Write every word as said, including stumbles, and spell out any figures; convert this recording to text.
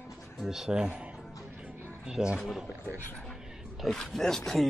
You see. So A little bit closer. Take this piece.